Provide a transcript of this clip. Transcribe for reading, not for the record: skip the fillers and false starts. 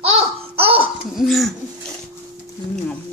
Oh!